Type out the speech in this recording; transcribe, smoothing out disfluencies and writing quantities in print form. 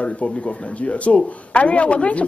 Republic of Nigeria. So, Aria, we're going to